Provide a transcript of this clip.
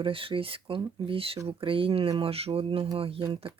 Рашистську. Більше в Україні нема жодного агента.